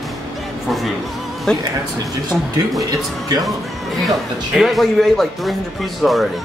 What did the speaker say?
For food. Acid, just do it. It's gum. You act like you ate like 300 pieces already.